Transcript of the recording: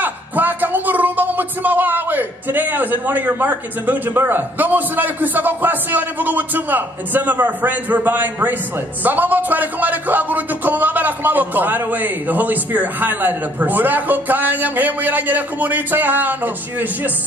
Kwaka nk'umururumba mu mutima wawe. Today I was in one of your markets in Bujumbura, Uno munsi nari ku isoko kwa Siyoni mvuga ubutumwa. And some of our friends were buying bracelets. Bamwe mu twari kumwe ariko bagura udukomo bambara ku maboko. And right away, the Holy Spirit highlighted a person. Muri ako kanya Mpwemu Yera anyereka umuntu yicaye ahantu. And she was just